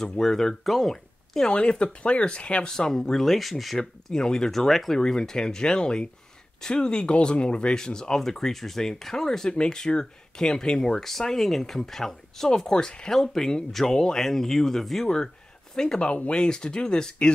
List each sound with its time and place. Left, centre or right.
0.2 s speech: centre
0.7 s speech: centre
1.5 s speech: left
2.6 s speech: centre
4.1 s speech: centre
16.4 s speech: centre